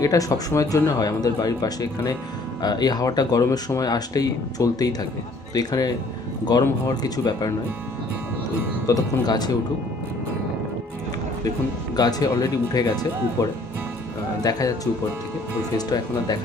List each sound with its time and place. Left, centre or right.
0.0 s speech: left
8.9 s speech: left
11.9 s speech: left
15.9 s speech: left